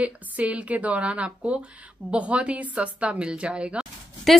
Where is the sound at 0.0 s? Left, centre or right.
Right.